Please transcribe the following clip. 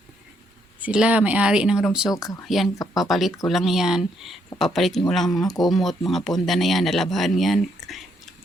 Sila may-ari ng room. So, yan, kapapalit ko lang yan. Kapapalit ko lang mga kumot, mga punda na yan, nalabhan yan.